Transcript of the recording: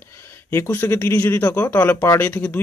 21 থেকে 30 যদি থাকো তাহলে পার ডে থেকে 2।